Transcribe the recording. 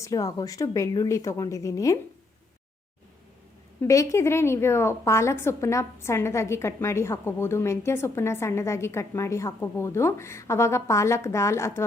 ಆಗೋಷ್ಟು ಬೆಳ್ಳುಳ್ಳಿ ತೊಗೊಂಡಿದ್ದೀನಿ. ಬೇಕಿದ್ರೆ ನೀವು ಪಾಲಕ್ ಸೊಪ್ಪನ್ನ ಸಣ್ಣದಾಗಿ ಕಟ್ ಮಾಡಿ ಹಾಕೋಬೋದು, ಮೆಂತ್ಯ ಸೊಪ್ಪನ್ನ ಸಣ್ಣದಾಗಿ ಕಟ್ ಮಾಡಿ ಹಾಕೋಬೋದು. ಆವಾಗ ಪಾಲಕ್ ದಾಲ್ ಅಥವಾ